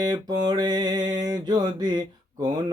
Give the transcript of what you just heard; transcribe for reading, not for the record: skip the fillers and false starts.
পড়ে যদি কোন।